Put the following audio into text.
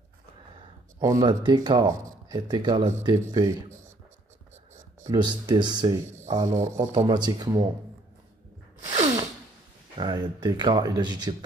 On a dK est égal à dP plus dC. Alors automatiquement dK إلا جيتي.